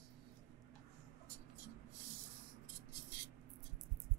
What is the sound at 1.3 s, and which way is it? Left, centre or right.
Writing, right.